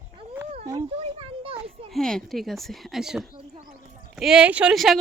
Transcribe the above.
হ্যাঁ, ঠিক আছে, এসো। এই সরিষা।